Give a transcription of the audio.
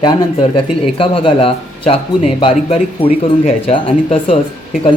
त्यानंतर त्यातील एका भागाला चाकूने बारीक बारीक फोडी करून घ्यायच्या आणि तसंच ते.